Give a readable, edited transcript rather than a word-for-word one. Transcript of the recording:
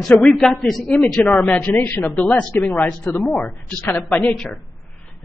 So we've got this image in our imagination of the less giving rise to the more, just kind of by nature.